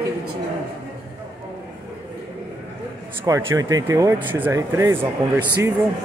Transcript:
Escortinho 88, XR3, ó, conversível.